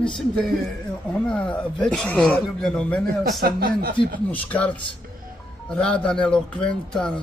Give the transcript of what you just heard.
Mislim da je ona veće zaljubljena u mene, jer sam njen tip muškarca. Radan, elokventan.